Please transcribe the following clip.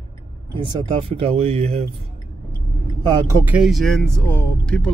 In South Africa, where you have Caucasians or people.